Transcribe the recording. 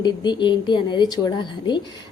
ఉండిద్ది ఏంటి అనేది చూడాలని.